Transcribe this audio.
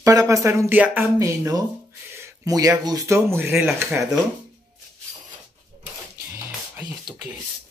Para pasar un día ameno, muy a gusto, muy relajado. Ay, ¿esto qué es?